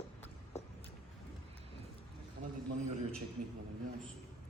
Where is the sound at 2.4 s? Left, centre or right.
Right.